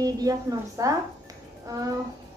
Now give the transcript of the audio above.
Diagnosa.